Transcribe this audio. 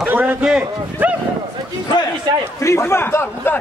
Аккуратней! 3 в 2. Удар, удар.